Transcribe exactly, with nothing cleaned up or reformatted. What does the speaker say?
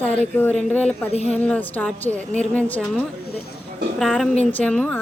తారీఖు రెండు వేల పదిహేనులో స్టార్ట్ చే నిర్మించాము, ప్రారంభించాము.